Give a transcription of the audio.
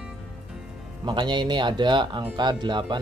Makanya ini ada angka 8.